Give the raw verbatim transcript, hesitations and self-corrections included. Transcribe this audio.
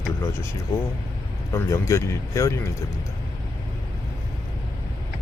눌러주시고 그럼 연결이 pairing이 됩니다.